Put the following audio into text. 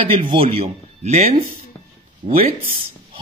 ادي ال volume، length، width.